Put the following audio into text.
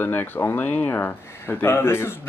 Linux only, or this